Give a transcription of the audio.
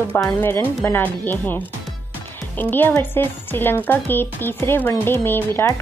Run बना लिए हैं। इंडिया वर्सेस श्रीलंका के तीसरे वनडे में विराट।